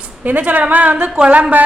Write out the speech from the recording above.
என்ன சொல்ல, நம்ம வந்து குழம்ப.